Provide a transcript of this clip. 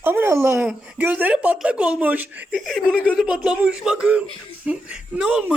Aman Allah'ım, gözleri patlak olmuş. Bunun gözü patlamış bakın. Ne olmuş?